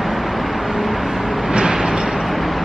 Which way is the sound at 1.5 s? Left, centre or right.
Right.